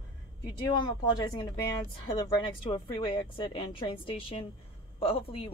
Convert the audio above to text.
If you do, I'm apologizing in advance. I live right next to a freeway exit and train station, but hopefully you